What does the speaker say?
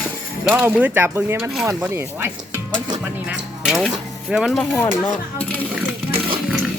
ลองเอามือจับเบิ่งเนี่ยมันฮ้อนบ่นี่ โอ้ยคนสุกมันนี่นะ เอาเพื่อมันบ่ฮ้อนเนาะ เอาแกงเด็กมา